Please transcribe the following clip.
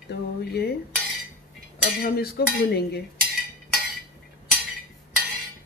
तो ये अब हम इसको भूनेंगे।